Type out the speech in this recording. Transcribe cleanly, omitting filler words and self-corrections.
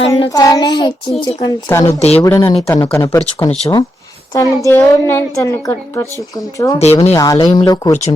తన్ను తానే హెచ్చించుకొనుచు, తాను దేవుడనని తన్ను కనుపరుచుకొనుచు, తను దేవుడినని తను కనపరుచుకుంటూ, దేవుని ఆలయంలో.